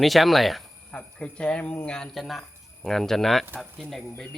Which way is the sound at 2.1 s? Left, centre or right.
Centre.